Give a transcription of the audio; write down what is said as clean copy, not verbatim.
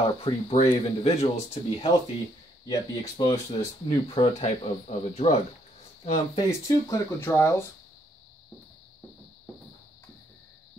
Are pretty brave individuals to be healthy, yet be exposed to this new prototype of a drug. Phase 2 clinical trials.